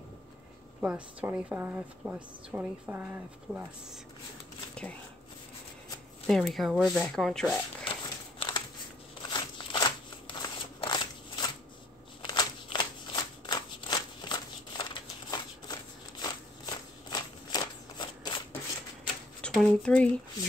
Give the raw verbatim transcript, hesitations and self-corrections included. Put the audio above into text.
Plus twenty-five, plus twenty-five, plus. Okay. There we go. We're back on track. twenty-three.